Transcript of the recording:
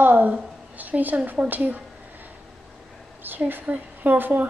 3742 3544.